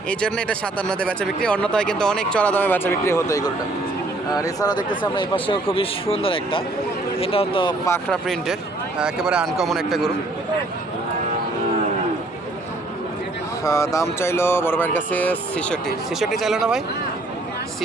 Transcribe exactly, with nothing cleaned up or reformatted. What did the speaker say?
এই জন্য এটা সাতান্নতে বেচা বিক্রি, অন্যথায় কিন্তু অনেক চড়া দামে বেচা বিক্রি হতো এই গরুটা। আর এছাড়াও দেখতেছি আমরা এই পাশেও খুবই সুন্দর একটা, এটা তো পাখরা প্রিন্টেড, একেবারে আনকমন একটা গরু। আহ, দাম চাইলো বড় ভাইয়ের কাছে ছেষট্টি, ছেষট্টি চাইলো না ভাই?